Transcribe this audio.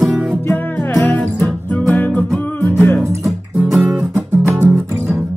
Yeah, it's a reggae mood, yeah.